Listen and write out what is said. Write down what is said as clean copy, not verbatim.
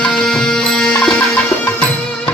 (no speech)